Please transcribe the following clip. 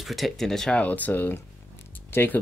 Protecting the child. So Jacob.